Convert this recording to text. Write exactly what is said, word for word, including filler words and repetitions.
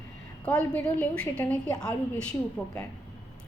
Call বেরোলেও সেটা নাকি আরও বেশি উপকার।